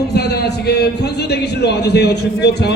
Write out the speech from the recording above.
봉사자 지금 선수 대기실로 와주세요. 중국.